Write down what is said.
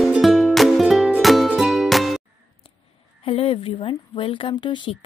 Hello everyone, welcome to Shiksha.